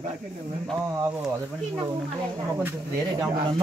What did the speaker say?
अब हजुर पनि बुढो हुनुभयो, म पनि त्यति धेरै गाउँमा।